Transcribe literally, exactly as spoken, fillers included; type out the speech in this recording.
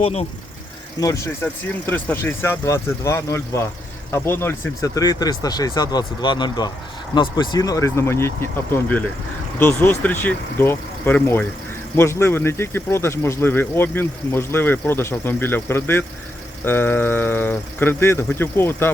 Телефону нуль шістдесят сім триста шістдесят двадцять два нуль два або нуль сімдесят три триста шістдесят двадцять два нуль два. У нас постійно різноманітні автомобілі. До зустрічі, до перемоги. Можливий не тільки продаж, можливий обмін, можливий продаж автомобіля в кредит, е, в кредит, готівкову та